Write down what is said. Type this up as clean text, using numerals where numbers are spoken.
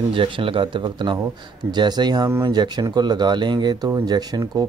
Injection लगाते वक्त ना हो। जैसे ही हम इंजेक्शन को लगा लेंगे तो इंजेक्शन को